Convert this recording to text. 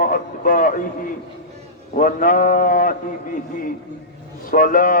أتباعه ونائبه. صلاة.